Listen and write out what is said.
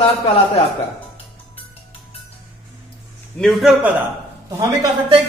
पदार्थ कहलाता है आपका न्यूट्रल पदार्थ। तो हम ये कह सकते हैं।